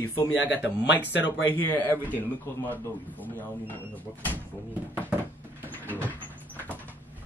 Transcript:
You feel me? I got the mic set up right here and everything. Let me close my door. You feel me? I don't need no interruption. You feel me?